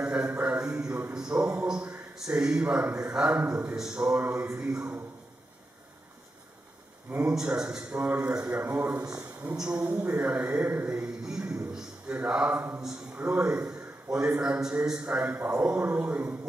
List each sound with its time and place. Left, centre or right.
0.0 s a man's voice: centre
7.2 s a man's voice: centre
9.1 s a sound: right
9.6 s a man's voice: centre
10.7 s mantra: right
11.5 s a sound: centre
12.5 s a man's voice: centre